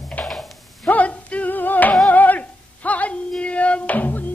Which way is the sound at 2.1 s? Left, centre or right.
Left.